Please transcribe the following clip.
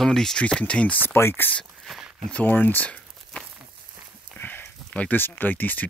Some of these trees contain spikes and thorns, like these two.